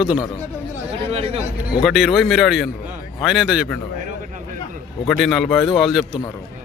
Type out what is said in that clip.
అడుగుతున్నారు? 1.20 మీరు అడిగినారు. ఆయన ఎంత చెప్పిండు? 1.45 వాళ్ళు చెప్తున్నారు.